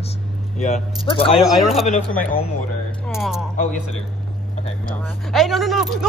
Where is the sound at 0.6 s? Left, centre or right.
Left.